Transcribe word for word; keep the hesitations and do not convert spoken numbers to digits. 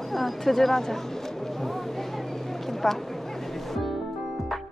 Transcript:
아, 두 줄 하자. 김밥.